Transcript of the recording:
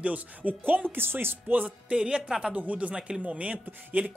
O como que sua esposa teria tratado o Rudeus naquele momento, e ele